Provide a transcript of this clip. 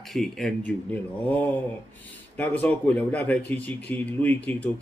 KNU န့ၣ်လီၤ. တၢ်ကစီၣ်ကွဲးလီၤဝဲဒၣ်ဖဲ 22 4